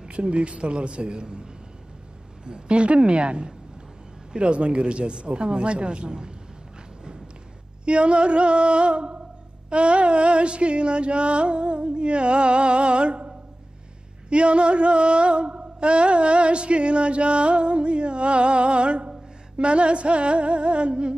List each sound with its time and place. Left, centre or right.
0.1 s music: right
7.8 s music: right
14.3 s music: right